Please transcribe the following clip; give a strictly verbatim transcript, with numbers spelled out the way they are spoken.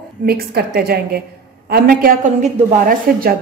Mix करते जाएंगे। अब मैं क्या करूँगी, दोबारा से जग।